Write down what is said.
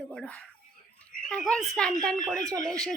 করো। এখন স্নান টান করে চলে এসেছি।